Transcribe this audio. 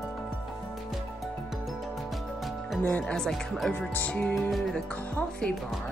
And then as I come over to the coffee bar,